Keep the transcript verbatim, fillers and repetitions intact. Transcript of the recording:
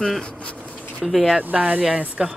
Ved der jeg skal.